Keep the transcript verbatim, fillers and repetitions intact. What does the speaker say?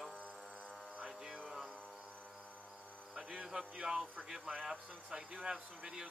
I do, um, I do hope you all forgive my absence. I do have some videos.